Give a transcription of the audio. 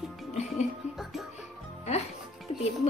อะ ติดมื